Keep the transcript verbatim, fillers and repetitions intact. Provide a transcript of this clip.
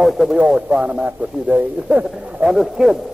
He said, we always find them after a few days. And this kid.